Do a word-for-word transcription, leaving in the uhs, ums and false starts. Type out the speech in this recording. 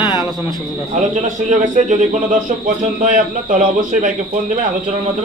হ্যাঁ, আলোচনার সুযোগ আছে। আলোচনার সুযোগ আছে। যদি কোনো দর্শক পছন্দ হয় আপনার, তাহলে অবশ্যই ভাইকে ফোন দেবেন, আলোচনার মাধ্যমে।